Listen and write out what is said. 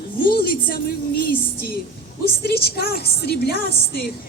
Вулицями в місті, у стрічках сріблястих.